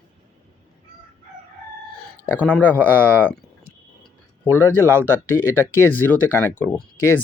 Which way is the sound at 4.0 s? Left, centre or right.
Centre.